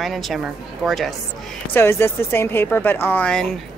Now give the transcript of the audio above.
And shimmer. Gorgeous. So is this the same paper but on?